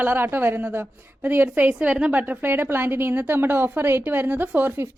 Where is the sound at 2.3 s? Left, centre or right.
Right.